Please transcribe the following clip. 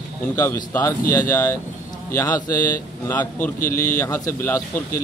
उनका विस्तार किया जाए। यहाँ से नागपुर के लिए, यहाँ से बिलासपुर के।